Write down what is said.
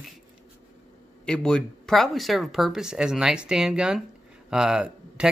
It would probably serve a purpose as a nightstand gun.